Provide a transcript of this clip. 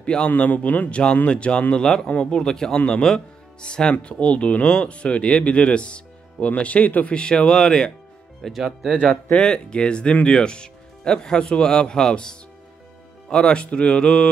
Bir anlamı bunun canlı, canlılar ama buradaki anlamı semt olduğunu söyleyebiliriz. Ve meşeytu fi'ş-şevari, ve cadde cadde gezdim diyor. Ebhasu ve ebhas. Araştırıyorum.